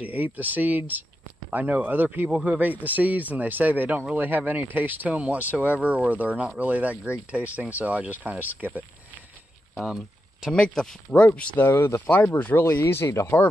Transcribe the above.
Ate the seeds. I know other people who have ate the seeds and they say they don't really have any taste to them whatsoever, or they're not really that great tasting, so I just kind of skip it. To make the ropes though, the fiber's really easy to harvest.